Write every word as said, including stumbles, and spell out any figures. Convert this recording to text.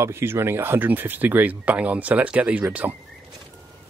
Barbecue's running at a hundred and fifty degrees, bang on. So let's get these ribs on.